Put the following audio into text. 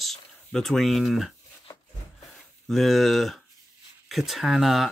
Between the katana